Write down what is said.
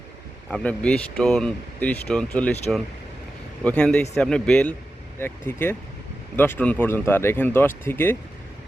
আপনি 20 ton, 30 ton, 40 ton. ওইখানে দেখছি আপনি বেল 1 থেকে 10 টন পর্যন্ত, আর এখানে 10 থেকে